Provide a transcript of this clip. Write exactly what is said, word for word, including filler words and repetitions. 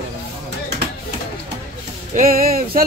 A Vishal.